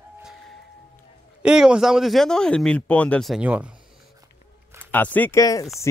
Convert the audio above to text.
Y como estamos diciendo, el milpón del señor. Así que